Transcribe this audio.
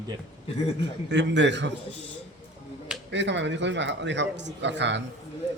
เด็ด ริมเด็กครับ เอ๊ะทำไมวันนี้เขาไม่มาครับนี่ครับหลักฐาน